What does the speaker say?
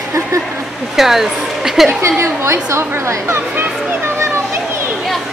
Because you can do voiceover like, oh, pass me the little thingy. Yeah.